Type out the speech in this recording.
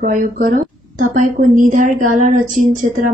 प्रयोग गरौँ। तपाईको निधार, गाला र चिन क्षेत्र।